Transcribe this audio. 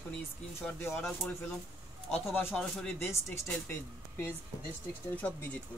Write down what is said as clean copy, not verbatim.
এখনই স্ক্রিনশট দিয়ে অর্ডার করে ফেলুন, অথবা সরাসরি দেশ টেক্সটাইল পেজ, দেশ textile shop visit করুন।